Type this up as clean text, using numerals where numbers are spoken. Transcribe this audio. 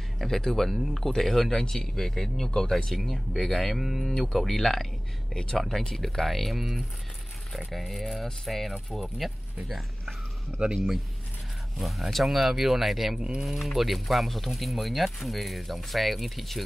Em sẽ tư vấn cụ thể hơn cho anh chị về cái nhu cầu tài chính nhé, về cái nhu cầu đi lại để chọn cho anh chị được cái xe nó phù hợp nhất với cả gia đình mình. Vâng, trong video này thì em cũng vừa điểm qua một số thông tin mới nhất về dòng xe cũng như thị trường.